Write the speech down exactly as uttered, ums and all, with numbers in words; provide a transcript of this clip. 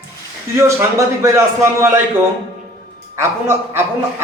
প্রিয় সাংবাদিক ভাইরা, আসসালামু আলাইকুম। আপন আপন।